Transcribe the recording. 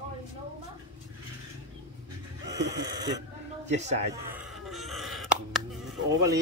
Chia sạch. Ô ba.